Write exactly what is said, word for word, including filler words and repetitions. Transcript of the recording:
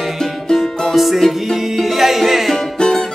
Consegui. E aí, vem?